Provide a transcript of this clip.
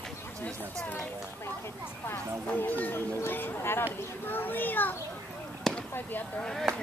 Please not stay at that. It's now 1-2. Who knows what That ought to be. I'll probably be up there.